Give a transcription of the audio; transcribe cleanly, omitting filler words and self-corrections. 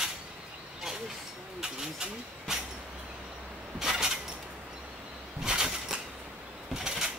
That was so easy.